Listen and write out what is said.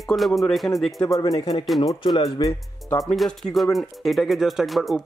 করলে বন্ধুরা এখানে দেখতে পারবেন এখানে একটি নোট চলে আসবে। তো আপনি জাস্ট কী করবেন, এটাকে জাস্ট একবার